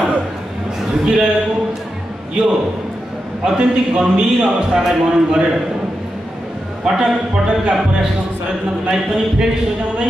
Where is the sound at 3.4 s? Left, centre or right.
Right.